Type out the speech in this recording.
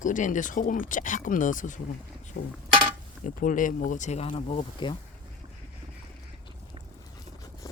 끓이는데 소금 조금 넣어서 소금. 이거 본래 제가 하나 먹어볼게요.